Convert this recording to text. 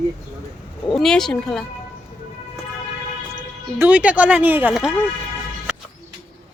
নিয়ে এসেন খালা, দুইটা কলা নিয়ে গেল। হ্যাঁ।